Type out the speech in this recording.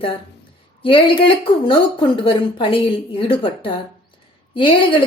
ஏழைகளுக்கு உணவு கொண்டு வரும் பணியில் ஈடுபட்டார். ஏழைகளுக்கு.